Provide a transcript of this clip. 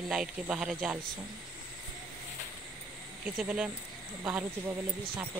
ଲାଇଟ୍କେ ବାହାରେ ଜାଲସୁଁ। କେତେବେଲେ ବାହାରୁଥିବ ବେଲେ ବି ସାପ।